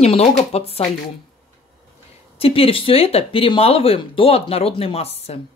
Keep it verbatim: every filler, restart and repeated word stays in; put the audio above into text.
Немного подсолю. Теперь все это перемалываем до однородной массы.